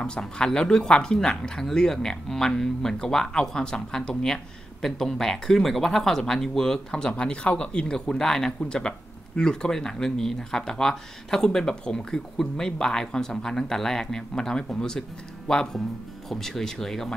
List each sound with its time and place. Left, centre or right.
0.0 s speech: centre